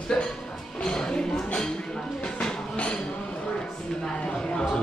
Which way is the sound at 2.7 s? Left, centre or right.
Left.